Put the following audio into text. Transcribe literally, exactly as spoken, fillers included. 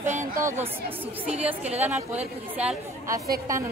Ven, todos los subsidios que le dan al Poder Judicial afectan.